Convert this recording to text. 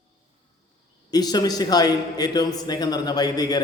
ഈശോമിശിഹായിൽ ഏറ്റവും സ്നേഹം നിറഞ്ഞ വൈദികരെ,